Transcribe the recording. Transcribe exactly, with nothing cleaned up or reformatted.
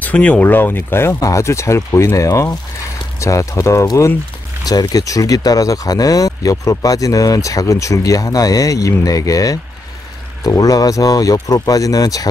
순이 올라오니까요, 아주 잘 보이네요. 자, 더덥은 자, 이렇게 줄기 따라서 가는 옆으로 빠지는 작은 줄기 하나에 잎 네 개, 또 올라가서 옆으로 빠지는 작은